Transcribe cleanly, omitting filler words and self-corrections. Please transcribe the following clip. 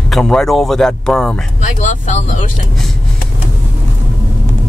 Come right over that berm. My glove fell in the ocean.